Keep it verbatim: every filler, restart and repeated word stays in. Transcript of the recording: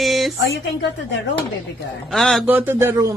Oh, you can go to the room, baby girl. Ah, go to the room.